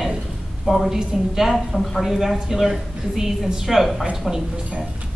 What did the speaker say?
While reducing death from cardiovascular disease and stroke by 20%.